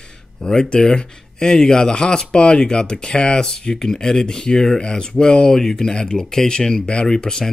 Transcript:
Right there. And you got the hotspot, you got the cast, you can edit here as well. You can add location, battery percent.